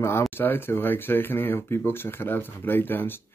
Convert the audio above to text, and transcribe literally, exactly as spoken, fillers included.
Mijn avond heel rijke zegeningen, heel veel beatboxen en gerapt en gebreakdanced.